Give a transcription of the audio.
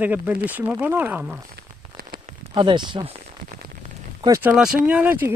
Che bellissimo panorama. Adesso questa è la segnaletica.